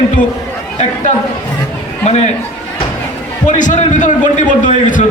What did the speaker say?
কিন্তু একটা মানে পরিসরের ভিতরে গণ্ডিবদ্ধ হয়ে গেছিল।